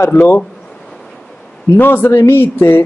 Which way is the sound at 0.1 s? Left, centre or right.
Left.